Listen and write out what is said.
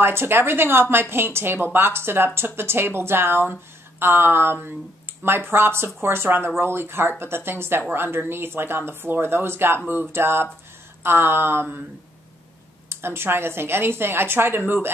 I took everything off my paint table, boxed it up, took the table down. My props, of course, are on the Rolly cart, but the things that were underneath, like on the floor, those got moved up. I'm trying to think anything. I tried to move